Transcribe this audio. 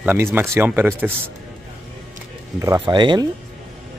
La misma acción, pero este es Rafael.